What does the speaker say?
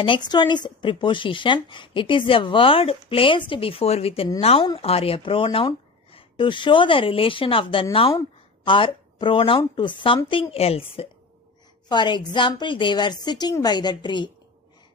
The next one is preposition. It is a word placed before with a noun or a pronoun to show the relation of the noun or pronoun to something else. For example, they were sitting by the tree.